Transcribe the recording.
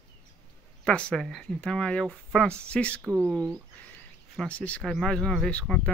Tá certo. Então aí é o Francisco. Francisco aí mais uma vez contando.